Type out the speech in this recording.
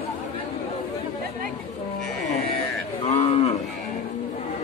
(no speech)